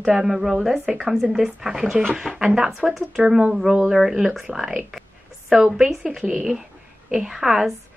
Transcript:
Dermaroller. So it comes in this packaging, and that's what the Dermaroller looks like. So basically it has